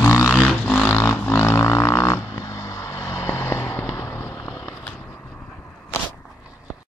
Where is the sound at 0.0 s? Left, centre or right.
Left.